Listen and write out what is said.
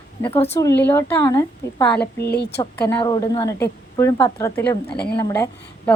പിന്നെ കുറച്ച് ഉള്ളിലോട്ടാണ് ഈ പാലപ്പിള്ളി ചൊക്കന റോഡ് എന്ന് പറഞ്ഞിട്ട് എപ്പോഴും പത്രത്തിലും അല്ലെങ്കിൽ നമ്മുടെ